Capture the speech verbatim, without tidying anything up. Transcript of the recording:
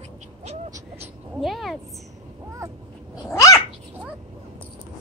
Yes.